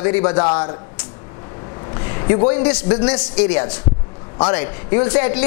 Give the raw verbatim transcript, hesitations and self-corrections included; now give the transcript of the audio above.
Zaveri Bazaar. You go in these business areas, all right, you will say at least.